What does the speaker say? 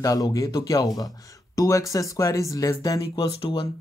डालोगे तो क्या होगा, 2x square is less than equals to 1।